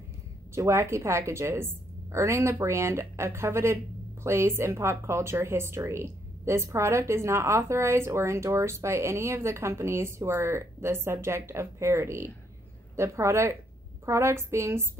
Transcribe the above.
to wacky packages, earning the brand a coveted place in pop culture history. This product is not authorized or endorsed by any of the companies who are the subject of parody. The products being